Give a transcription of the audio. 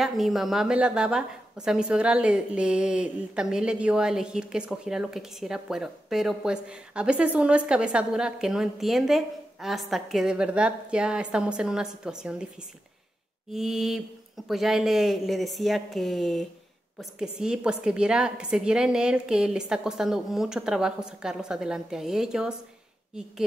Mi mamá me la daba, o sea, mi suegra también le dio a elegir que escogiera lo que quisiera, pero pues a veces uno es cabeza dura que no entiende hasta que de verdad ya estamos en una situación difícil. Y pues ya él le decía que pues que sí, pues que viera, que se viera en él, que le está costando mucho trabajo sacarlos adelante a ellos y que